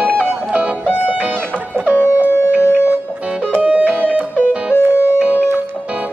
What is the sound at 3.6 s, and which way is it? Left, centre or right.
Music, right.